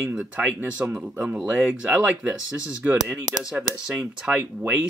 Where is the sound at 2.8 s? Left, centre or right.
Right.